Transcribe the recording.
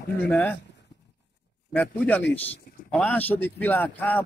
Bűne, mert ugyanis a második világháború.